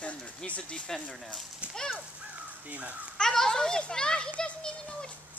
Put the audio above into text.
Defender. He's a defender now. Who? Dima. I'm also a defender. Not. He doesn't even know what.